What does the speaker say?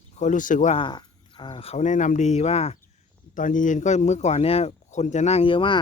ก็รู้สึกว่าเขาแนะนำดีว่า ตอนเย็นๆก็เมื่อก่อนเนี่ยคนจะนั่งเยอะมาก